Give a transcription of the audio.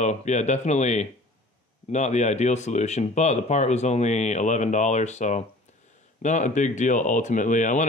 So yeah, definitely not the ideal solution, but the part was only $11, so not a big deal ultimately. I went